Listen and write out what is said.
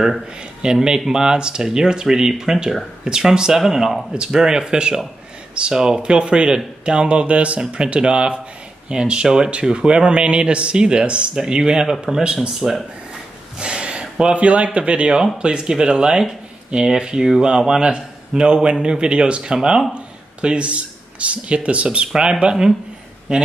And make mods to your 3D printer. It's from 7 in All. It's very official. So feel free to download this and print it off and show it to whoever may need to see this, that you have a permission slip. Well, if you like the video, please give it a like. If you want to know when new videos come out, please hit the subscribe button. And